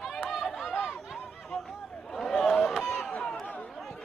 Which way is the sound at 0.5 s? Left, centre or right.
Centre.